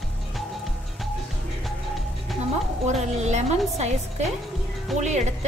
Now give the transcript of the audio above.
நம்ம ஒரு லெமன் சைஸ்க்கு புளி எடுத்து.